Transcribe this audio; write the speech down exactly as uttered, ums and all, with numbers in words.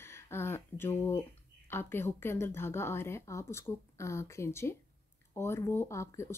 जो आपके हुक के अंदर धागा आ रहा है आप उसको खींचें और वो आपके उस।